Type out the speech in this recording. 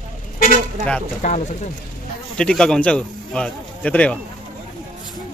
रातो। कालो छ नि। टिटिक्कको हुन्छ ऊ, त्यत्रै हो।